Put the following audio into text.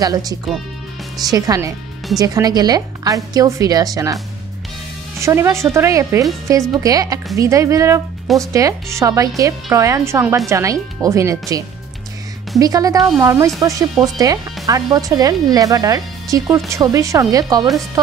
গেল চিকু, সেখানে যেখানে গেলে আর কেউ ফিরে আসে না। শনিবার 17 এপ্রিল ফেসবুকে এক হৃদয় বিদারক পোস্টে সবাইকে প্রয়াণ সংবাদ জানায় অভিনেত্রী। বিকালে দেওয়া মর্মস্পর্শী পোস্টে 8 বছরের ল্যাব্রাডর চিকুর ছবির সঙ্গে কবরস্থ।